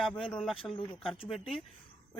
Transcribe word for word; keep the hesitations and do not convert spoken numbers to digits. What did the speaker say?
యాభై వేలు రెండు లక్షలు ఖర్చు పెట్టి.